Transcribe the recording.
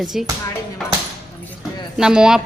ನಮ್ಮ ಅವ್ವ.